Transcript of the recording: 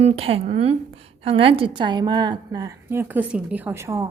แข็งทางด้านจิตใจมากนะเนี่ยคือสิ่งที่เขาชอบ